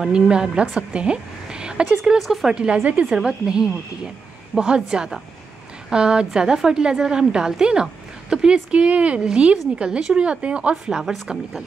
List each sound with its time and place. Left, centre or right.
0.1 s a woman's voice: centre
2.1 s speech: centre
2.5 s speech: right
3.1 s a woman's voice: centre
10.9 s a woman's voice: centre